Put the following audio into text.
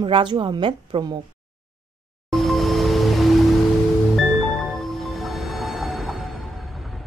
রাজু আহমেদ প্রমুখ।